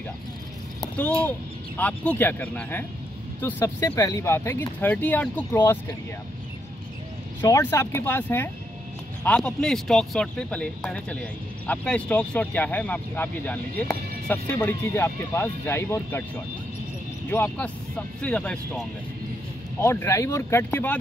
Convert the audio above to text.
तो आपको क्या करना है, तो सबसे पहली बात है कि 30 यार्ड को क्रॉस करिए आप। शॉट्स आपके पास हैं, आप अपने स्टॉक शॉट पे पहले चले आइए। आपका स्टॉक शॉट क्या है आप ये जान लीजिए। सबसे बड़ी चीज़ है आपके पास ड्राइव और कट शॉट, जो आपका सबसे ज़्यादा स्ट्रॉन्ग है। और ड्राइव और कट के बाद।